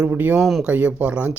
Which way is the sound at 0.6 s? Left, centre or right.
Right.